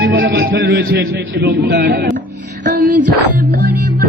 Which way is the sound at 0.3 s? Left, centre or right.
Right.